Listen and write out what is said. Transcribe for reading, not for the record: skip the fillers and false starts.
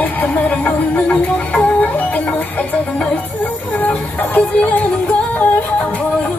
그 말을 묻는 것도 너의 작은 말투도 바뀌지 않은 걸.